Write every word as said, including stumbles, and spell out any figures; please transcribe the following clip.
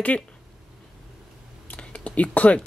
It. You click.